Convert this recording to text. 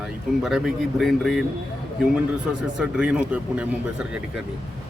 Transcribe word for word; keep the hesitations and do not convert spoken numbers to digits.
इथून बऱ्यापैकी brain drain, human रिसोर्सेसचं drain होतोय पुणे मुंबईसारख्या ठिकाणी.